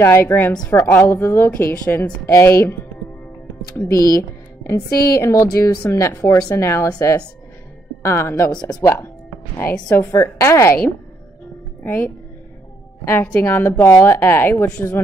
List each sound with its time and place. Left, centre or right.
0.0 s a woman's voice: left
0.7 s a woman's voice: left
3.7 s speech: left
6.5 s speech: left
9.9 s speech: left
11.8 s a woman's voice: left
13.7 s speech: left
14.0 s speech: left